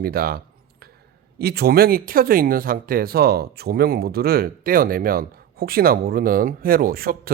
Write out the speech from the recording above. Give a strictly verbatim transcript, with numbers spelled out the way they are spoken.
이 조명이 켜져 있는 상태에서 조명 모드를 떼어내면 혹시나 모르는 회로, 쇼트,